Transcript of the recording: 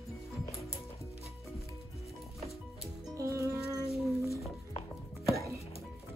And good.